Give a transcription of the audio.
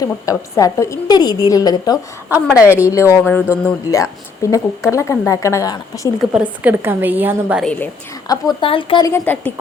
മുട്ട പപ്സാട്ടോ എന്റെ രീതിയിലുള്ളത് കേട്ടോ. നമ്മുടെ വരിയിൽ ഓവൻ ഇതൊന്നുമില്ല. പിന്നെ കുക്കറിലൊക്കെ ഉണ്ടാക്കണ കാണാം. പക്ഷെ എനിക്കിപ്പോൾ റിസ്ക് എടുക്കാൻ വയ്യാന്നും പറയില്ലേ. അപ്പോൾ താൽക്കാലികം.